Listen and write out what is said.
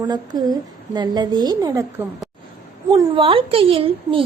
உனக்கு நல்லதே நடக்கும். உன் வாழ்க்கையில் நீ